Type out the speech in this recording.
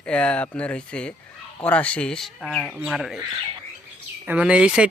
আপনার হয়েছে করা শেষ। আমার মানে এই সাইড।